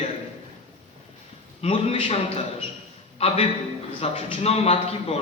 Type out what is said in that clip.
Módlmy się też, aby Bóg za przyczyną Matki Bożej.